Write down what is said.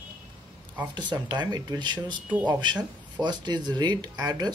After some time it will show two options. First is read address.